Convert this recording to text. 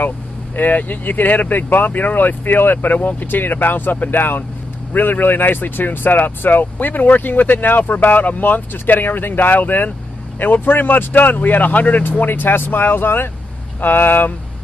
You can hit a big bump, you don't really feel it, but it won't continue to bounce up and down. Really, really nicely tuned setup. So we've been working with it now for about a month, just getting everything dialed in, and we're pretty much done. We had 120 test miles on it.